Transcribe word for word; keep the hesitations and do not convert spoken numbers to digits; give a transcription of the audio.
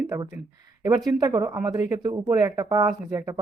তারপর তিন। এবার চিন্তা করো, আমাদের এই ক্ষেত্রে উপরে একটা পাঁচ, নিচে একটা।